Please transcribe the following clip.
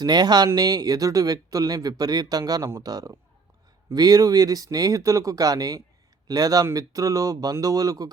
స్నేహాన్ని, ఎదుటి వ్యక్తుల్ని విపరీతంగా నమ్ముతారు. వీరు వీరి స్నేహితులకు కానీ లేదా మిత్రులు, బంధువులకు.